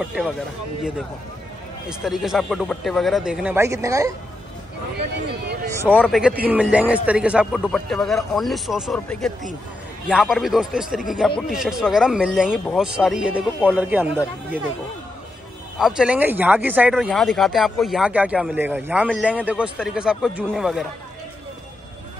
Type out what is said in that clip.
दुपट्टे वगैरह, ये देखो इस तरीके से आपको दुपट्टे वगैरह देखने। भाई कितने का है? 100 रुपये के 3 मिल जाएंगे इस तरीके से आपको दुपट्टे वगैरह, ओनली 100-100 रुपये के 3। यहाँ पर भी दोस्तों इस तरीके की आपको टी शर्ट्स वगैरह मिल जाएंगी बहुत सारी। ये देखो कॉलर के अंदर, ये देखो। अब चलेंगे यहाँ की साइड और यहाँ दिखाते हैं आपको यहाँ क्या क्या मिलेगा। यहाँ मिल जाएंगे देखो इस तरीके से आपको जूने वगैरह।